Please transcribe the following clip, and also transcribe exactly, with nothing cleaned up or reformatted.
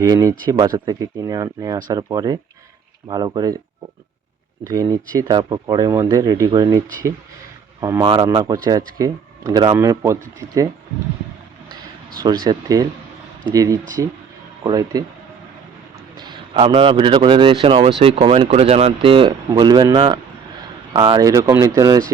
ধুয়ে নিচ্ছি। বাজার থেকে কিনে নিয়ে আসার পরে ভালো করে ধুয়ে নিচ্ছি, তারপর কড়াইয়ের মধ্যে রেডি করে নিচ্ছি। আমার মা রান্না করছে আজকে গ্রামের পদ্ধতিতে। সরিষার তেল দিয়ে দিচ্ছি কড়াইতে। আপনারা ভিডিওটা কোথায় দেখছেন অবশ্যই কমেন্ট করে জানাতে ভুলবেন না। আর এরকম নিত্য।